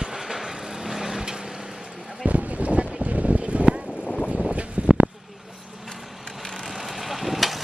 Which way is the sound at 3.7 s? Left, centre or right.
Right.